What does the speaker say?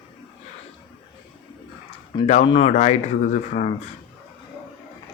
Download ஆகிட்டு இருக்குது friends.